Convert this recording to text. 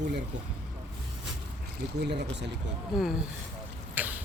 Cooler ko. May cooler ako sa likod.